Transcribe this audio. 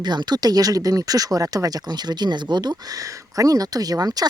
Robiłam tutaj, jeżeli by mi przyszło ratować jakąś rodzinę z głodu, kochani, no to wzięłam ciasto.